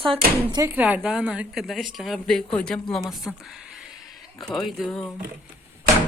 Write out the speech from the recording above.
Saklayayım tekrardan arkadaşlar. Buraya koyacağım, bulamazsın. Koydum.